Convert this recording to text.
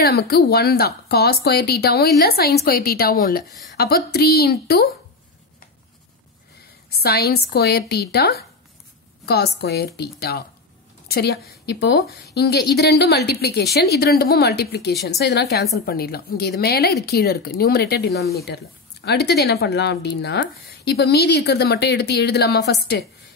நமக்கு 1 தான். Cos square டீட்டாவும் இல்ல, சைன் ஸ்கொயர் டீட்டாவும் இல்ல. அப்போ 3 into sine square theta cos square theta. சரியா? இப்போ இங்க இது ரெண்டும் மல்டிப்ளிகேஷன், இது ரெண்டுமும் மல்டிப்ளிகேஷன். ஸோ இதெல்லாம் கேன்சல் பண்ணிடலாம். இங்க இது மேல, இது கீழே இருக்கு, நியூமரேட்டர் டினாமினேட்டர்ல. அடுத்தது என்ன பண்ணலாம் அப்படின்னா, இப்ப மீதி இருக்கிறத மட்டும் எடுத்து எழுதலாமா ஃபர்ஸ்ட்?